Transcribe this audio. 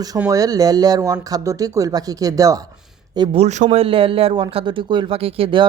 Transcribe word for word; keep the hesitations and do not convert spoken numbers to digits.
সময়ের layer layer one খাদ্যটি কোয়েল পাখিকে দেওয়া। এই ভুল সময়ের layer layer one খাদ্যটি কোয়েল পাখিকে দেওয়ার।